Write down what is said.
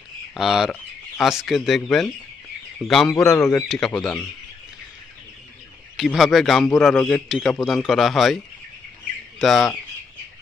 আর আজকে দেখবেন গামবোরো রোগের টিকা প্রদান। কিভাবে গামবোরো রোগের টিকা প্রদান করা হয় তা।